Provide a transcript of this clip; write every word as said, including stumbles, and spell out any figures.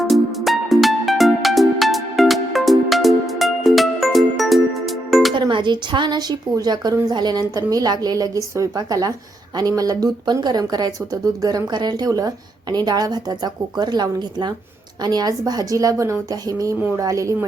तर माझी छान अशी पूजा करून झाल्यानंतर मी लागले लगेच स्वयंपाकाला आणि मला दूध पण गरम करायचं होतं. दूध गरम करायला ठेवलं आणि डाळ भाताचा कुकर लावून घेतला. आणि आज भाजीला बनवते आहे मी मोड आलेली.